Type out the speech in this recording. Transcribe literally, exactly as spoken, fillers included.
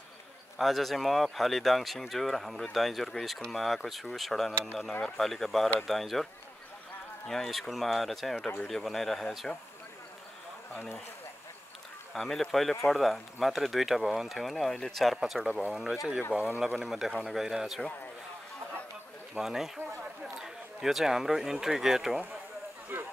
आज चाहिँ म फाली दाङसिङजोर हाम्रो दाइजोरको स्कुलमा आएको छु, षडानन्द नगरपालिका बाह्र दाइजोर। यहाँ स्कुलमा आएर चाहिँ एउटा भिडियो बनाइराखेको छु। अनि हामीले पहिले पढ्दा मात्रै दुईवटा भवन थियो भने अहिले चार पाँचवटा भवन रहेछ। यो भवनलाई पनि म देखाउन गइरहेको छु भने यो चाहिँ हाम्रो इन्ट्री गेट हो।